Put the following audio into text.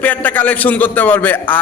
পেয়ারটা কালেকশন করতে পারবে।